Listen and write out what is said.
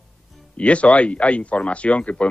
Y eso hay información que podemos